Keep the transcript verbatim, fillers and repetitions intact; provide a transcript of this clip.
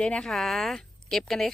ด้วยนะคะ เก็บกันเลย